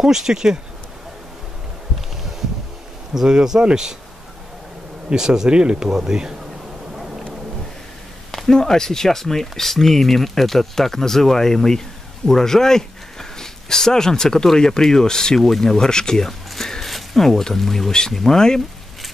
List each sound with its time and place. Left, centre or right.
0.0 s speech: centre
3.2 s speech: centre
5.1 s speech: centre
8.3 s speech: centre